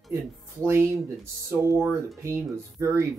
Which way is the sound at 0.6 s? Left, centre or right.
Centre.